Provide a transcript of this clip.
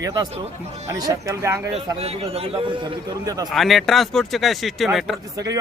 घेत असतो आणि शेतकऱ्याला त्या अंगाच्या साडाच्या दुधाच्या दूध आपण खरेदी करून देत असतो. आणि ट्रान्सपोर्टचे काय सिस्टीम आहे? ट्रान्सपोर्टची सगळी.